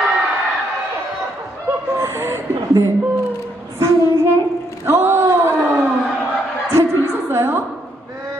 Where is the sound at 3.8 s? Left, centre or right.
Right.